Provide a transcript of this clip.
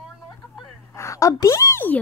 A bee!